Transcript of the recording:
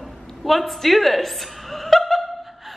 Let's do this.